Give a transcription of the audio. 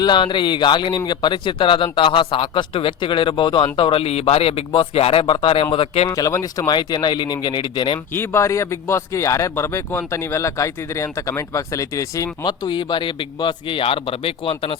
ಇಲ್ಲ ಅಂದ್ರೆ ಈಗಾಗಲೇ ನಿಮಗೆ ಪರಿಚಿತರಾದಂತಹ ಸಾಕಷ್ಟು ವ್ಯಕ್ತಿಗಳಿರಬಹುದು. ಅಂತವರಲ್ಲಿ ಈ ಬಾರಿಯ ಬಿಗ್ ಬಾಸ್ಗೆ ಯಾರ್ಯಾರು ಬರ್ತಾರೆ ಎಂಬುದಕ್ಕೆ ಕೆಲವೊಂದಿಷ್ಟು ಮಾಹಿತಿಯನ್ನ ಇಲ್ಲಿ ನಿಮಗೆ ನೀಡಿದ್ದೇನೆ. ಈ ಬಾರಿಯ ಬಿಗ್ ಬಾಸ್ಗೆ ಯಾರ್ಯಾರು ಬರಬೇಕು ಅಂತ ನೀವೆಲ್ಲ ಕಾಯ್ತಿದ್ರಿ ಅಂತ ಕಮೆಂಟ್ ಬಾಕ್ಸ್ ಅಲ್ಲಿ ತಿಳಿಸಿ. ಮತ್ತು ಈ ಬಾರಿಯ ಬಿಗ್ ಬಾಸ್ಗೆ ಯಾರು ಬರಬೇಕು ಅಂತ.